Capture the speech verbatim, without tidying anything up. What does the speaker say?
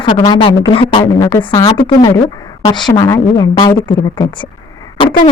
ഭഗവാന്റെ അനുഗ്രഹത്താൽ നിങ്ങൾക്ക് സാധിക്കുന്ന ഒരു വർഷമാണ് ഈ രണ്ടായിരത്തി ഇരുപത്തഞ്ച്. അടുത്ത.